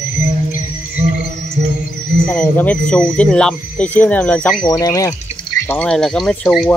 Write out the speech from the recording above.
Cái này có Mitsu 95, tí xíu anh em lên sóng của anh em ha. Còn này là cái Mitsu.